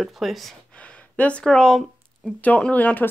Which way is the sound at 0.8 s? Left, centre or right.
Left.